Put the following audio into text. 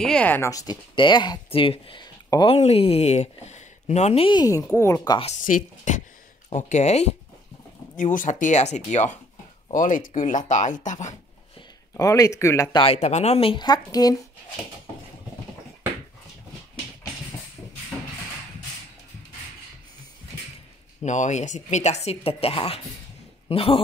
Hienosti tehty. Oli. No niin, kuulkaa sitten. Okei. Juu, sä tiesit jo. Olit kyllä taitava. Olit kyllä taitava. No niin, häkkiin. No ja sit mitä sitten tehdään? No.